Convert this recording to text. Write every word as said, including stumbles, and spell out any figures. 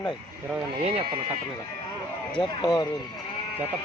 ఇరవై. ఏం చెప్తున్నా కట్ట మీద? జత పదహారు వేలు. జత.